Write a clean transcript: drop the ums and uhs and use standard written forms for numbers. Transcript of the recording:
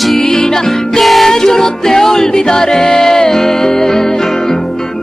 China, que yo no te olvidaré.